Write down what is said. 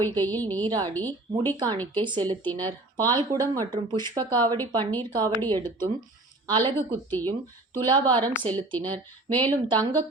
பொய்கையில் நீராடி முடிக்காணிக்கை செலுத்தினர். பால்குடம் மற்றும் புஷ்பக்காவடி, பன்னீர் காவடி எடுத்தும் அலகு குத்தியும் துலாபாரம் செலுத்தினர். மேலும் தங்க.